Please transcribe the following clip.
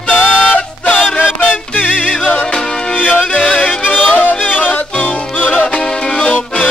Estás arrepentida y alegro que ahora sufra lo que